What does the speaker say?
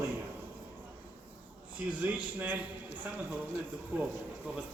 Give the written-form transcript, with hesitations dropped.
Фізичне і саме головне духовне, якого.